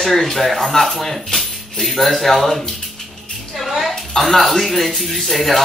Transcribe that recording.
Serious, babe. I'm not playing. So you better say I love you. You said what? I'm not leaving until you say that.